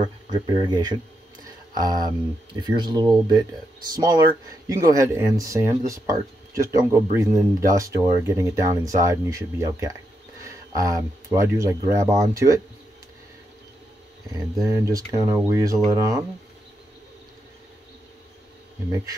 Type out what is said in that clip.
Drip irrigation. If yours is a little bit smaller, you can go ahead and sand this part. Just don't go breathing in the dust or getting it down inside, and you should be okay. What I do is I grab onto it and then just kind of weasel it on and make